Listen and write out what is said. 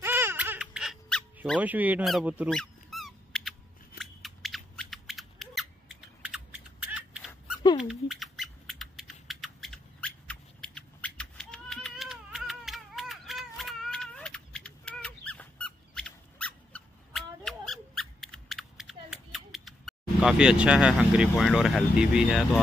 So sweet मेरा पुत्रू। काफ़ी अच्छा है हंगरी पॉइंट और हेल्दी भी है। तो।